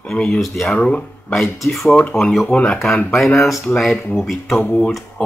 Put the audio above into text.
Let me use the arrow. By default on your own account, Binance Lite will be toggled.